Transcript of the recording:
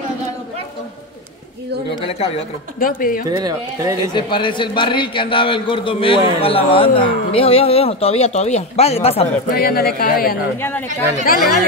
Yo creo que le cabe otro. Dos pidió. Tres. Ese parece el barril que andaba el gordo medio para la banda. Viejo, viejo, viejo, todavía, todavía. Va, pasa. No, ya no le cabe, ya no. Ya no le cabe. Dale, dale.